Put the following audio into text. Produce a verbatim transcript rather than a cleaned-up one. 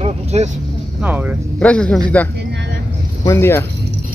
No, gracias. Gracias, jefecita. De nada. Buen día.